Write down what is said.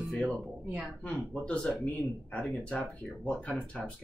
Available. Yeah. What does that mean, adding a tab here? What kind of tabs can